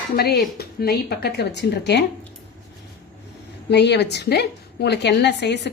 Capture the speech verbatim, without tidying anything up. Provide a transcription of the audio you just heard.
இந்த மாதிரி நெய் பக்கத்தில் வச்சுட்டு இருக்கேன். நெய்யை வச்சுட்டு உங்களுக்கு என்ன சைஸு.